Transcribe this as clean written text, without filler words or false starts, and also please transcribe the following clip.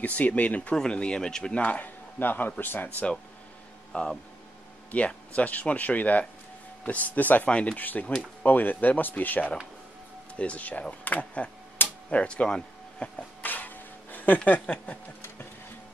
You can see it made an improvement in the image, but not 100%. So yeah, so I just want to show you that. This I find interesting. Wait, oh wait a minute, that must be a shadow. It is a shadow. There, it's gone.